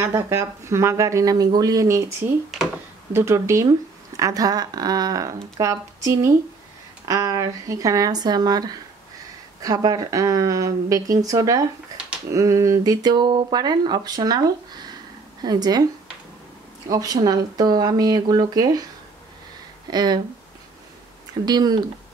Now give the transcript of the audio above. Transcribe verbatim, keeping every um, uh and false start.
আধা কাপ মাগারিন আমি গলিয়ে নিয়েছি, দুটো ডিম, আধা কাপ চিনি, আর এখানে আছে আমার খাবার বেকিং সোডা, দিতেও পারেন, অপশনাল, এই যে অপশনাল। তো আমি এগুলোকে ডিম।